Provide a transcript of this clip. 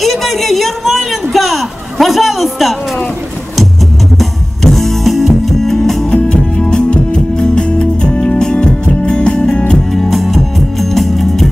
Игоря Ермоленко. Пожалуйста.